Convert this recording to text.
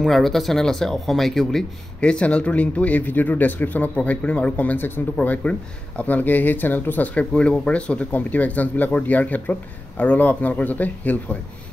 মোৰ আৰু এটা চেনেল আছে অসম IQ বুলি, সেই চেনেলটোৰ লিংকটো এই ভিডিঅ'টোৰ ডেছক্ৰিপশ্যনত প্ৰভাইড কৰিম আৰু কমেণ্ট ছেকশ্যনটো প্ৰভাইড কৰিম। আপোনালোকে সেই চেনেলটো ছাবস্ক্ৰাইব কৰি ল'ব পাৰে, চ' that competitive এক্সামছবিলাকৰ দিয়াৰ ক্ষেত্ৰত আৰু অলপ আপোনালোকৰ যাতে হেল্প হয়।